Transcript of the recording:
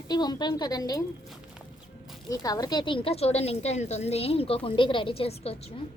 వంపాం కదండి. ఈ కవర్కి అయితే ఇంకా చూడండి ఇంకా ఎంత ఉంది, ఇంకో కుండీకి రెడీ చేసుకోవచ్చు.